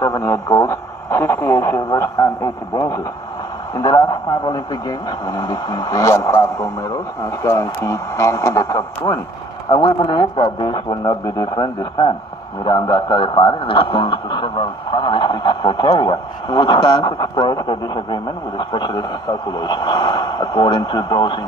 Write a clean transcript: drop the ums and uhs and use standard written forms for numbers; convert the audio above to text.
78 golds, 68 silvers, and 80 bronzes. In the last 5 Olympic Games, winning between 3 and 5 gold medals has guaranteed being in the top 20, and we believe that this will not be different this time. Miranda clarified in response to several panelists' criteria in which fans expressed their disagreement with the specialists' calculations. According to those in